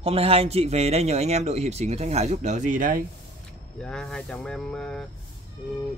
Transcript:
Hôm nay hai anh chị về đây nhờ anh em đội hiệp sĩ Nguyễn Thanh Hải giúp đỡ gì đây? Dạ, hai chồng em.